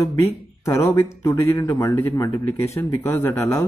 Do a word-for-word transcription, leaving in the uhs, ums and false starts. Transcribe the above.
So be thorough with two digit into multi digit multiplication because that allows.